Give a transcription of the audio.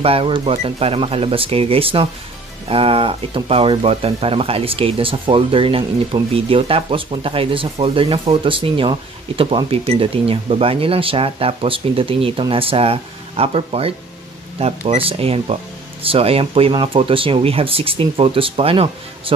Power button para makalabas kayo guys, no? Itong power button para makaalis kayo dun sa folder ng inyo pong video. Tapos punta kayo dun sa folder ng photos ninyo. Ito po ang pipindutin nyo. Baba nyo lang siya. Tapos pindutin nyo itong nasa upper part. Tapos ayan po. So ayan po yung mga photos nyo. We have 16 photos po, ano. So